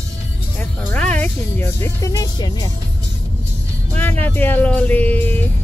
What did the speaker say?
Have arrived in your destination ya. Mana Tia Loli?